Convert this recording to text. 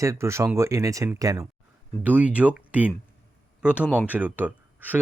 প্রসঙ্গ এনেছেন কেন? 2 + 3। প্রথম অংশের উত্তর।